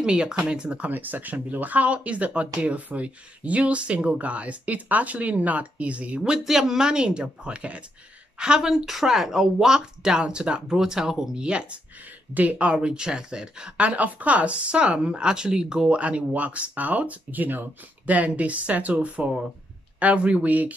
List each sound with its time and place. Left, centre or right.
0.0 s speech: centre
0.9 s speech: right
6.2 s speech: centre
8.4 s speech: centre
12.4 s speech: right
12.6 s speech: centre